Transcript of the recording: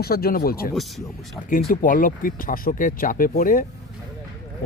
সমস্যার জন্য বলছেন। অবশ্যই অবশ্যই। কিন্তু পল্লব শাসকের চাপে পড়ে।